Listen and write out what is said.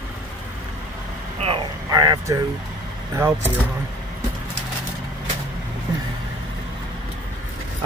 Oh, I have to help you, huh?